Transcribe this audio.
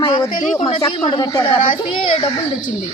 వద్దు, మాకు చెప్పకుండా కట్టారు కాబట్టి. రాసి డబ్బులు తెచ్చింది.